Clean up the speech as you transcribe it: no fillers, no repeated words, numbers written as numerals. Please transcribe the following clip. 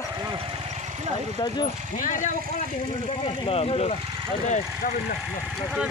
दाजु। ल, ल।